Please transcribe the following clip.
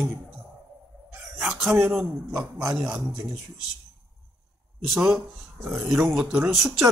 생깁니다. 약하면은 막 많이 안 생길 수 있어요. 그래서 이런 것들을 숫자.